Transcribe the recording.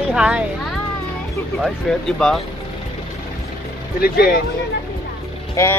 Hi! Hi! Ay, shit, diba? Sila Jenny. And